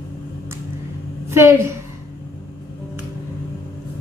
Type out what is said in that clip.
फिर।